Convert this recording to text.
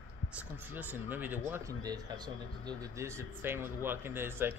It's confusing. Maybe The Walking Dead have something to do with this. The fame of The Walking Dead is like.